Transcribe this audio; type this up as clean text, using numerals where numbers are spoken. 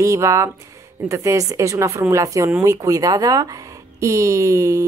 Oliva. Entonces es una formulación muy cuidada y